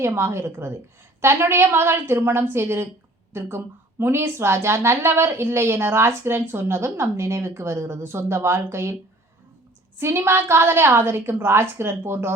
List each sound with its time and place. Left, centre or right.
0.2 s a woman's voice: right
10.0 s a woman's voice: right